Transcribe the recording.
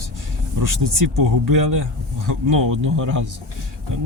Рушниці погубили, ну, одного разу.